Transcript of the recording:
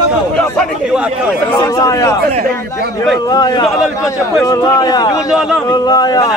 You are panicking. You are a coward. You're liar. You're liar. You will not allow me to answer your question. You will not allow me. You're liar.